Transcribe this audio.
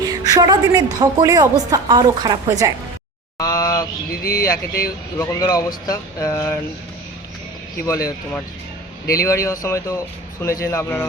সারাদিনের ধকলে অবস্থা আরও খারাপ হয়ে যায়। দিদি একেতেই ওরকম ধরো অবস্থা, কি বলে তোমার ডেলিভারি হওয়ার সময় তো শুনেছেন আপনারা।